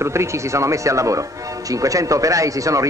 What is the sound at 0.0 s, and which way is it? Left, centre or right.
Speech, right.